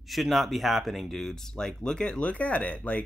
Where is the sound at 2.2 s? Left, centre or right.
Left.